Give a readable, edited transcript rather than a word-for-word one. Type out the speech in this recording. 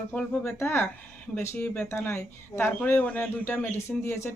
অল্প অল্প ব্যথা, বেশি ব্যথা নাই। তারপরে ওখানে দুইটা মেডিসিন দিয়েছে।